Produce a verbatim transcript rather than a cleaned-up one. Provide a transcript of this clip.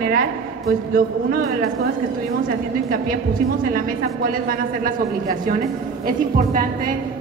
General, pues lo, una de las cosas que estuvimos haciendo hincapié, pusimos en la mesa cuáles van a ser las obligaciones. Es importante.